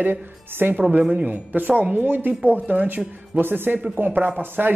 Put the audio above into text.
Sem problema nenhum. Pessoal, muito importante você sempre comprar passagem.